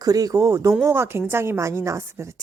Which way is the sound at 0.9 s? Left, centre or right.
Right.